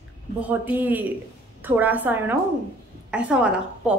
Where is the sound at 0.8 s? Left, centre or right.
Centre.